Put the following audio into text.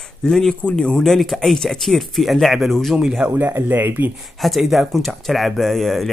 لن يكون هنالك أي تأثير في اللعب الهجومي لهؤلاء اللاعبين، حتى إذا كنت تلعب.